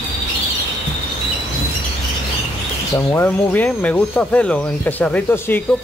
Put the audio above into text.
Se mueve muy bien, me gusta hacerlo en cacharritos chicos.